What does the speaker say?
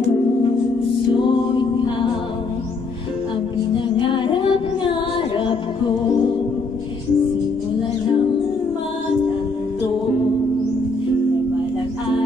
Puso, ikaw ang pinangarap-ngarap ko. Simula ng matanto na balang.